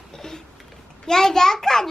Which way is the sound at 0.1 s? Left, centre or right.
Centre.